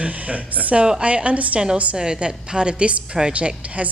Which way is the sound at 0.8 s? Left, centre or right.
Right.